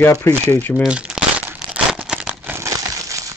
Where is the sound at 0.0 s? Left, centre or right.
Left.